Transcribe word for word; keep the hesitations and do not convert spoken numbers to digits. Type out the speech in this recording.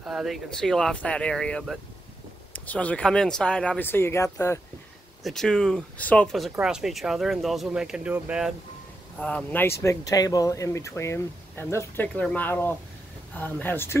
uh, that you can seal off that area. But so as we come inside, obviously you got the, the two sofas across from each other, and those will make into a bed. Um, nice big table in between. And this particular model um, has two.